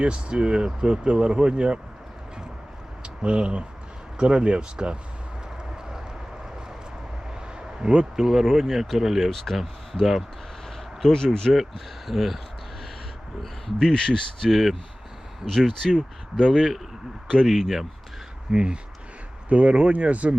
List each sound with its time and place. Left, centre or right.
0.0 s speech: right
3.0 s a sound: right
4.2 s speech: right
7.8 s speech: centre
9.3 s speech: centre
11.5 s speech: centre
13.4 s speech: centre
15.4 s speech: centre
16.6 s speech: centre
18.5 s speech: right